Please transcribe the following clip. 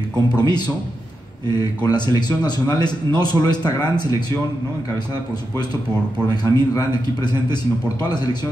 Compromiso con las selecciones nacionales, no solo esta gran selección, ¿no?, encabezada por supuesto por Benjamín Rand aquí presente, sino por toda la selección.